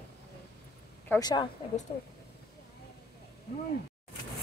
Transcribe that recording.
Quer o chá? É gostoso. Não.